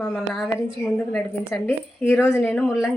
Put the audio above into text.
మమ్మల్ని ఆదరించి ముందుకు నడిపించండి. ఈరోజు నేను ముల్లంగి.